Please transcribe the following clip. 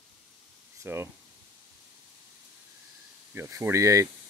So you got 48.